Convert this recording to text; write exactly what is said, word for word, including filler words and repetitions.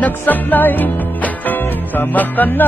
Nagsaklay, kamakana.